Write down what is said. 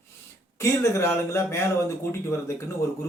கீழே இருக்கிற ஆளுங்களை மேலே வந்து கூட்டிகிட்டு வர்றதுக்குன்னு ஒரு குரூப்.